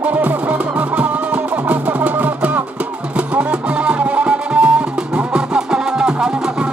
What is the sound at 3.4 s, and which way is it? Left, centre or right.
Music, right.